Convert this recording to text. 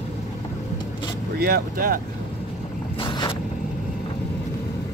Where you at with that?